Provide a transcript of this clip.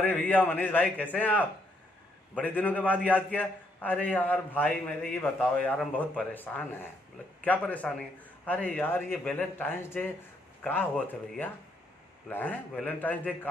अरे भैया मनीष भाई, कैसे हैं आप? बड़े दिनों के बाद याद किया। अरे यार भाई मेरे, ये बताओ यार, हम बहुत परेशान हैं। बोले क्या परेशानी है? अरे यार ये वैलेंटाइंस डे का होत है भैया? बोले हैं वैलेंटाइंस डे?